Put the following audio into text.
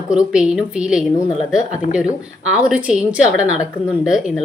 ഒരു പെയിനും ഫീൽ ചെയ്യുന്നു എന്നുള്ളത്, അതിന്റെ ഒരു ചേഞ്ച് അവിടെ നടക്കുന്നുണ്ട് എന്നുള്ള.